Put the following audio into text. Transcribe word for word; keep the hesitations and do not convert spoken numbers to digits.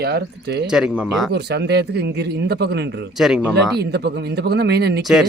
அறுத்துட்டு சரிங்க மாமா. எதுக்கு ஒரு சந்தேகத்துக்கு இங்க இரு- இந்த பக்கம் நின்று. சரிங்க மாமா. இல்லாட்டி இந்த பக்கம், இந்த பக்கம் தான் மெயினாக நிற்கும். சரி.